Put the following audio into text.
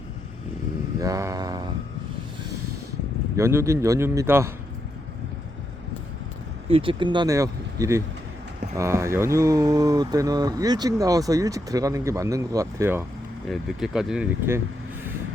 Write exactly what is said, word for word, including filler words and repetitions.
음, 야, 연휴긴 연휴입니다. 일찍 끝나네요, 일이. 아, 연휴 때는 일찍 나와서 일찍 들어가는 게 맞는 것 같아요. 예, 늦게까지는 이렇게.